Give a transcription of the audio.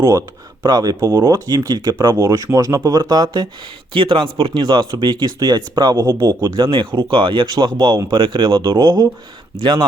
Правий поворот, їм тільки праворуч можна повертати. Ті транспортні засоби, які стоять з правого боку, для них рука як шлагбаум перекрила дорогу. Для нас